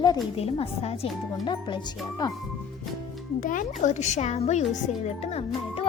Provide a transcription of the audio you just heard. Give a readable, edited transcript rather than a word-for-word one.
രീതിയിൽ മസാജ് ചെയ്തുകൊണ്ട് അപ്ലൈ ചെയ്യാം കേട്ടോ. Then ഒരു ഷാമ്പു യൂസ് ചെയ്തിട്ട് നന്നായിട്ട്.